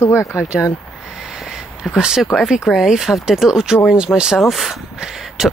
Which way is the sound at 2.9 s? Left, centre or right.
Centre.